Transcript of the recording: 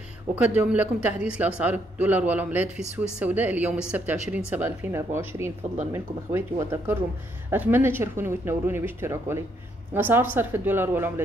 أقدم لكم تحديث لأسعار الدولار والعملات في السوق السوداء اليوم السبت 20/7/2024. فضلا منكم إخواتي وتكرم، أتمنى تشاركوني وتنوروني باشتراك وليك. أسعار صرف الدولار والعملات.